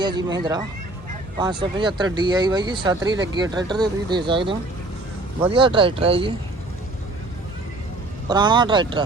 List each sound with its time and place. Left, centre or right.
0.0 s speech: centre
8.3 s speech: centre